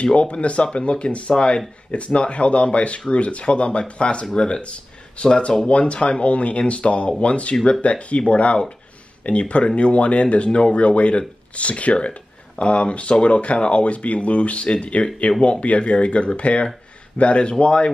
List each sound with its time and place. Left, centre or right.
0.0 s speech: left